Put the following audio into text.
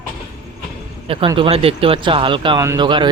এখন তোমরা দেখতে পাচ্ছ হালকা অন্ধকার।